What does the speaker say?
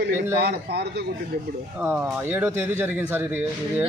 7వ తేదీ జరిగింది సార్. ఇది.